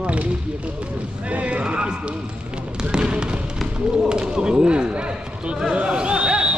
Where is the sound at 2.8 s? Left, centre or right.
Right.